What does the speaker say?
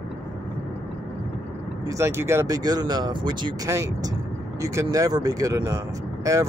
You think you got to be good enough, which you can't. You can never be good enough, ever.